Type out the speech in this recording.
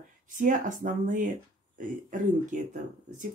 Все основные рынки, это.